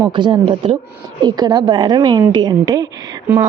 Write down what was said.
మొక్కజొన్న పత్తులు. ఇక్కడ బేరం ఏంటి అంటే మా.